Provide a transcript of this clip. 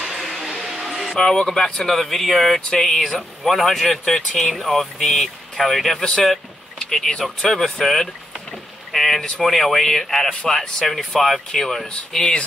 Alright, welcome back to another video. Today is 113 of the calorie deficit. It is October 3rd, and this morning I weighed in at a flat 75 kilos. It is